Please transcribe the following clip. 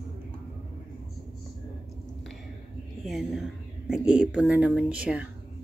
Yan, oh. Nag-iipon na naman siya.